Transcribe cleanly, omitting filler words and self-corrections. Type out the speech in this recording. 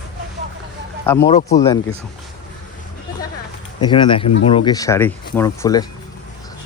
আর মোরগ ফুল দেন কিছু। এখানে দেখেন মোরগের শাড়ি, মোরগ ফুলের।